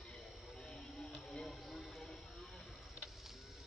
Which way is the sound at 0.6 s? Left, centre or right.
Centre.